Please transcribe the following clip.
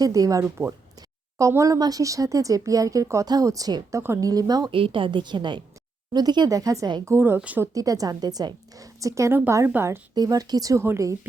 দেওয়ার উপর। কমলা মাসির সাথে যে পিয়ারকের কথা হচ্ছে তখন নীলিমাও এইটা দেখে নেয়। অন্যদিকে দেখা যায় গৌরব সত্যিটা জানতে চায় যে কেন বারবার দেবার কিছু হলেই।